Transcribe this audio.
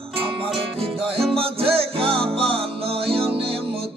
আমার হৃদয় মাঝে কাবা নয়নে।